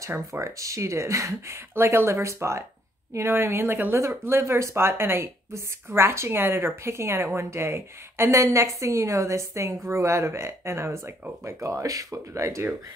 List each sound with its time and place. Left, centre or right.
0.3 s speech: right